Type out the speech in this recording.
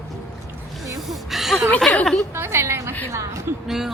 ไม่ถึง ต้องใช้แรงนักกีฬา หนึ่ง